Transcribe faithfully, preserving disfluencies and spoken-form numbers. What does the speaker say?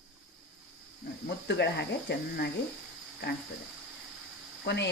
ನೋಡಿ, ಮುತ್ತುಗಳ ಹಾಗೆ ಚೆನ್ನಾಗಿ ಕಾಣಿಸ್ತದೆ. ಕೊನೆಯ.